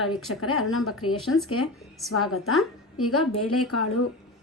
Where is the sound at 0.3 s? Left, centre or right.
Left.